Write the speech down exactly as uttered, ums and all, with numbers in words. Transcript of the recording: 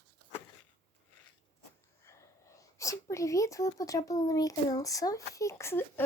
Всім привіт! Ви потрапили на мій канал Софікс.